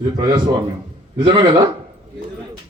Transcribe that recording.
ఇది ప్రజాస్వామ్యం. నిజమే కదా?